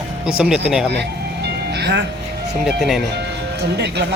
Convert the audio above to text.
นี่สมเด็จที่ไหนครับเนี่ย ฮะ สมเด็จที่ไหนเนี่ย สมเด็จวัด